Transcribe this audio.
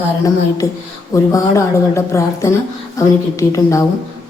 കാരണമായിട്ട് ഒരുപാട് ആളുകളുടെ പ്രാർത്ഥന അവന് കിട്ടിയിട്ടുണ്ടാവും.